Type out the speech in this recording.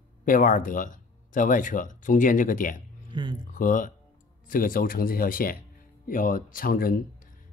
贝瓦尔德在外侧中间这个点，和这个轴承这条线要长针。